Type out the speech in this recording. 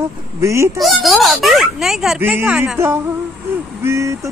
बेटा दो अभी नहीं, घर पे खाना। बेटा।